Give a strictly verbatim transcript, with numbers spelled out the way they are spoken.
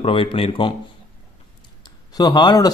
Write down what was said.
Provide பண்ணியிருக்கோம். So ஹாலோட.